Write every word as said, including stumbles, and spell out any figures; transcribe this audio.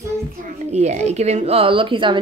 Yeah, you give him, oh, look, he's having